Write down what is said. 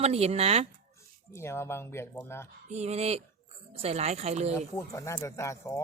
มันเห็นนะ พี่อย่ามาบังเบียดผมนะ พี่ไม่ได้ใส่ร้ายใครเลย พูดต่อหน้าต่อตาเขา